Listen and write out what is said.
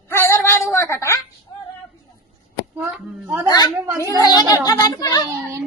హైదరాబాద్ పోకట. నీళ్ళు లేక ఎట్లా బతుకుడు?